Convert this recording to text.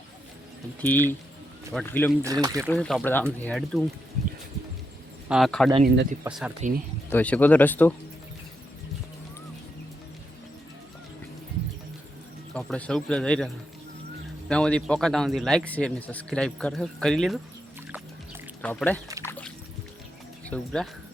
અહીંથી 1.5 કિલોમીટર જેવું છેટું છે, તો આપણે આમ હેડતું આ ખાડાની અંદરથી પસાર થઈને તો શકો તો રસ્તો. તો આપણે સૌ પહેલાં જઈ રહ્યા ત્યાં સુધી પહોંચતા સુધી લાઈક, શેર અને સબસ્ક્રાઈબ કરી લીધું. તો આપણે સૌ પહેલાં.